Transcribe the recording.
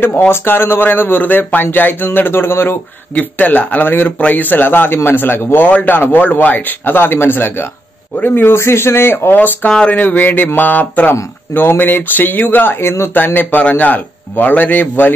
Oscar എന്ന് പറയുന്നത് വെറുതെ പഞ്ചായത്തിൽ നിന്ന് എടുത്തു കൊടുക്കുന്ന ഒരു ഗിഫ്റ്റ് അല്ല, അല്ലാതെ ഒരു പ്രൈസ് അല്ല. അത് ആദ്യം മനസ്സിലാക്കുക. വേൾഡ് ആണ്, വേൾഡ് വൈഡ്. അത് ആദ്യം മനസ്സിലാക്കുക. ഒരു മ്യൂസീഷ്യനെ ഓസ്കാറിന് വേണ്ടി മാത്രം നോമിനേറ്റ് ചെയ്യുക എന്ന് തന്നെ പറഞ്ഞാൽ വളരെ വലിയ